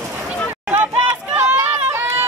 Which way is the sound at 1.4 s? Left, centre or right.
Right.